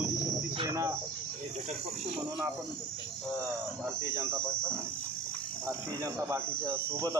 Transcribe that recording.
शक्ती सेना हे घटक पक्ष म्हणून आपण भारतीय जनता पार्टीच्या सोबत.